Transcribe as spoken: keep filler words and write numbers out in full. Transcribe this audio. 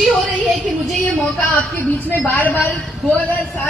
हो रही है कि मुझे ये मौका आपके बीच में बार बार दो हज़ार सात।